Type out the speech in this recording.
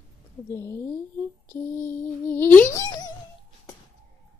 Blanket.